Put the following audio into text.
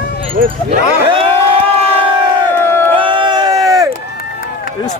Is.